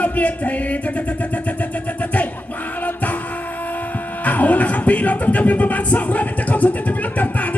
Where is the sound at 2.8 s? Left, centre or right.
Left.